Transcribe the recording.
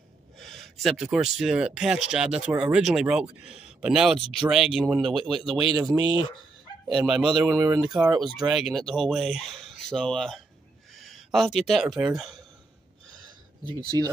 Except, of course, the patch job, that's where it originally broke. But now it's dragging when the weight of me and my mother when we were in the car, it was dragging it the whole way. So I'll have to get that repaired. As you can see, the